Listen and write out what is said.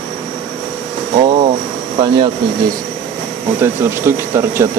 О, понятно, здесь вот эти вот штуки торчат.